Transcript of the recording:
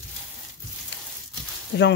Rong.